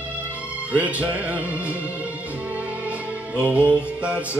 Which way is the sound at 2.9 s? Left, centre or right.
Centre.